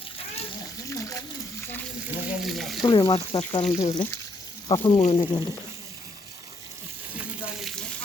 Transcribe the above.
Suluyorum arkadaşlarım böyle. Kapımın önüne geldik.